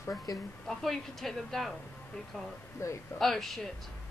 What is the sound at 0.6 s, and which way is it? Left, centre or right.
Speech, centre.